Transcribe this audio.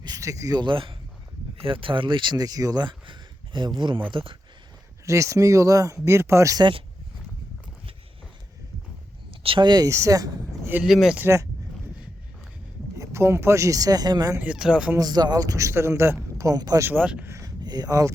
Üstteki yola veya tarla içindeki yola vurmadık. Resmi yola bir parsel, çaya ise 50 metre, pompaj ise hemen etrafımızda alt uçlarında pompaj var. Alt.